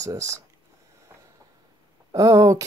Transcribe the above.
Okay.